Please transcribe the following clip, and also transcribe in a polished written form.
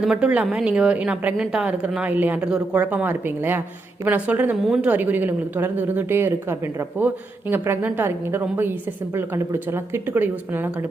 அது மட்டும் இல்லாமல் நீங்கள் நான் ப்ரெக்னெண்ட்டாக இருக்கிறேனா இல்லையான்றது ஒரு குழப்பமாக இருப்பீங்களே. இப்போ நான் சொல்கிற இந்த 3 அறிகுறிகள் உங்களுக்கு தொடர்ந்து இருந்துகிட்டே இருக்குது அப்படின்றப்போ நீங்கள் ப்ரெக்னெண்ட்டாக இருக்கீங்கன்னா ரொம்ப ஈஸியாக சிம்பிள் கண்டுபிடிச்சிடலாம். கிட்டு கூட யூஸ் பண்ணலாம்.